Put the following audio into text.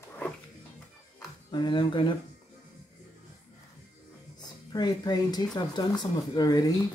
And then I'm going to spray paint it. I've done some of it already.